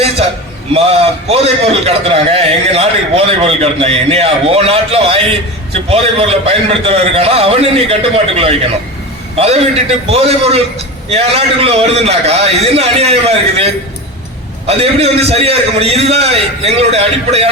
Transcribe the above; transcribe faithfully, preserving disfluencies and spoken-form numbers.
ச- ம- போதைப் பொருள் கடத்துறாங்க, எங்க நாட்டுக்கு போதைப் பொருள் கடத்துறாங்க. என்னையா உன் நாட்டுல வாங்கி சி- போதைப் பொருளை பயன்படுத்துறவன் இருக்கானா, அவனை நீ கட்டுப்பாட்டுக்குள்ள வைக்கணும். அதை விட்டுட்டு போதைப் பொருள் என் நாட்டுக்குள்ள வருதுன்னாக்கா இது என்ன அநியாயமா இருக்குது? அது எப்படி வந்து சரியா இருக்க முடியும்? இதுதான் எங்களுடைய அடிப்படையான.